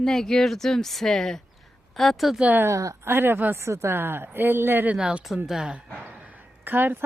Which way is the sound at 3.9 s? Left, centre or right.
Right.